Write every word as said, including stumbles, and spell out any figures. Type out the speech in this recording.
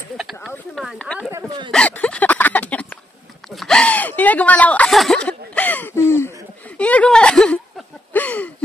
Alterman, Alterman. Hindi na gumalaw. Hindi na gumalaw.